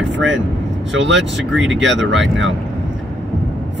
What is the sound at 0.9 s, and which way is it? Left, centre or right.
Speech, right.